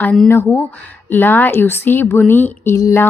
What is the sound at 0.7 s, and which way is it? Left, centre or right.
A woman's voice, left.